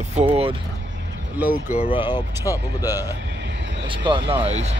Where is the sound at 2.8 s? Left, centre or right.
Centre.